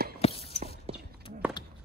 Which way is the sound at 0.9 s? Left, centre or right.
Right.